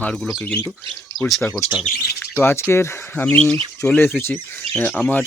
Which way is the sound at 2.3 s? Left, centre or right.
Left.